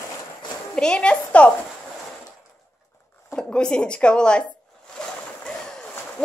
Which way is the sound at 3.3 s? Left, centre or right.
Centre.